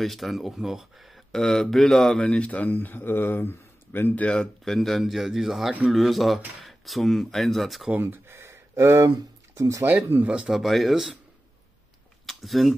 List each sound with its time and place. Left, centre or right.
0.0 s speech: centre
7.9 s speech: right
10.2 s speech: centre
10.5 s speech: centre
12.3 s speech: centre